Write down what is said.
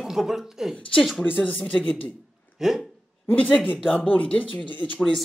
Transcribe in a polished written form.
Ki ekikuleese? Nze sibitegedde. Mbitegedde, ambuulidde ekikuleese.